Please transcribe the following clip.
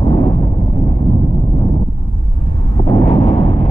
(no speech)